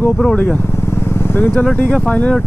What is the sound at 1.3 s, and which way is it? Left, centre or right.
Speech, left.